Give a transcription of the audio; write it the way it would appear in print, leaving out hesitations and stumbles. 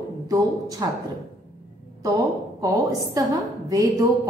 दो छात्र। तो कौ स्तः, वे दो।